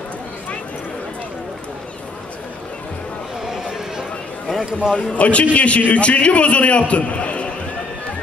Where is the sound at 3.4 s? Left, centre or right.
Centre.